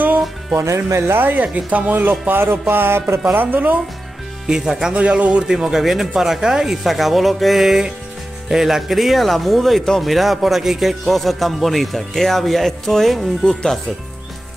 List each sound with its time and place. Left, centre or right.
0.6 s speech: right
1.2 s speech: right
2.7 s music: right
3.3 s speech: right
4.5 s speech: centre
4.9 s a man's voice: right
5.5 s speech: centre